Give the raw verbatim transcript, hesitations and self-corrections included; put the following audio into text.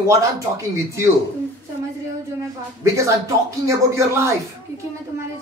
What I'm talking with you? तुम समझ रहे हो जो मैं बात Because I'm talking about your life. क्योंकि मैं तुम्हारे।